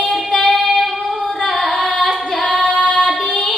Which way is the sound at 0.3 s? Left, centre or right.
Centre.